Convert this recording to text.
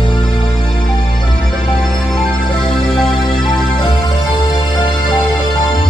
(no speech)